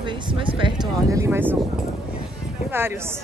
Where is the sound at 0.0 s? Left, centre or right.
Centre.